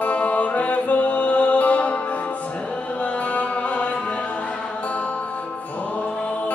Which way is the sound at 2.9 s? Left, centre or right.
Left.